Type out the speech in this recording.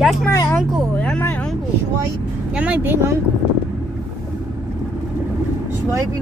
That's my uncle. That's my uncle. Swipe. That's my big uncle. Swipe.